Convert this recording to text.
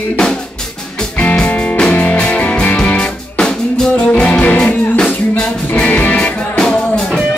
But I wonder who through my play card.